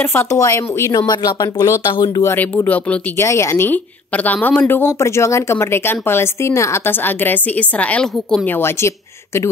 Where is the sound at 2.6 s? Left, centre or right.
Left.